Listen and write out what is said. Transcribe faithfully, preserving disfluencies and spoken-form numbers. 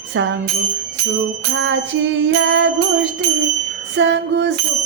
सांगू सुखाची या गोष्टी, सांगू सुख.